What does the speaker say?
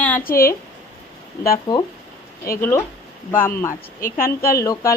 আছে দেখো, এগুলো বাম মাছ, এখানকার লোকাল।